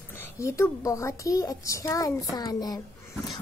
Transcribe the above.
ये तो बहुत ही अच्छा इंसान है।